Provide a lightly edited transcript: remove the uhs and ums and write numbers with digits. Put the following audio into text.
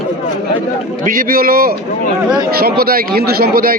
BJP হলো সাম্প্রদায়িক, হিন্দু সাম্প্রদায়িক।